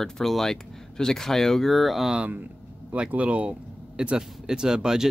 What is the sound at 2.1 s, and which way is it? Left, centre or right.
Speech, right.